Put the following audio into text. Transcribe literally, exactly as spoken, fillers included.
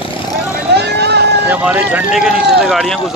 ये हमारे झंडे के नीचे से गाड़ियाँ गुजर।